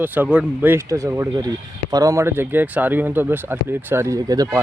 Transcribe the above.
સગવડ બેસ્ટ સગવડ કરી. ફરવા માટે જગ્યા એક સારી હોય તો બસ આટલી એક સારી જગ્યા છે.